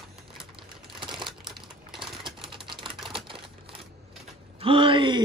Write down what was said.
เฮ้ย